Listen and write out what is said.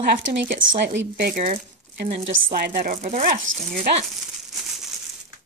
Have to make it slightly bigger and then just slide that over the rest and you're done.